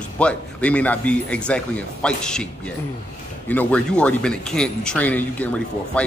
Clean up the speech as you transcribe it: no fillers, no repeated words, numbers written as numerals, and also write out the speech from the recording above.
But they may not be exactly in fight shape yet. You know, where you already been in camp, you training, you getting ready for a fight.